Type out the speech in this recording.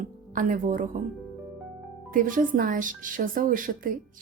а не ворогом. Ти вже знаєш, що залишити.